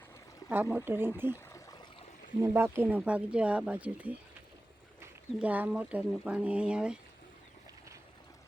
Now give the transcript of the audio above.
આ મોટરીથી, ને બાકીનો ભાગ જો આ બાજુથી, જો આ મોટરનું પાણી અહીં આવે.